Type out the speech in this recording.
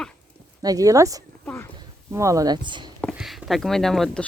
Наділась? Так. Молодець. Так, ми йдемо до